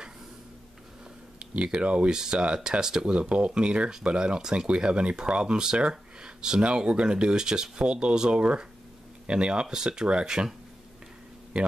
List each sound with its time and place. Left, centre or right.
1.4 s speech: right